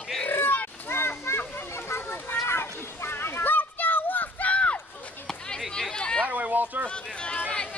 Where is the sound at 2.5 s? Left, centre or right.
Left.